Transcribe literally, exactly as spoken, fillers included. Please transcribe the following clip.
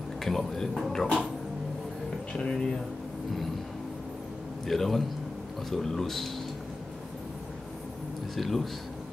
Came up, is it? Drop. Fractured already ah. Mm. The other one also loose. Is it loose?